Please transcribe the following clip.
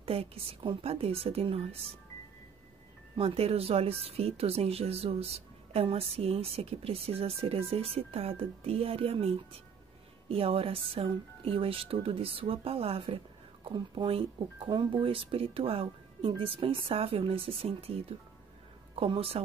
Até que se compadeça de nós. Manter os olhos fitos em Jesus é uma ciência que precisa ser exercitada diariamente, e a oração e o estudo de Sua palavra compõem o combo espiritual indispensável nesse sentido. Como o